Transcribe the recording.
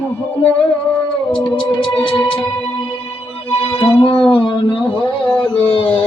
হলো, কেমন হলো?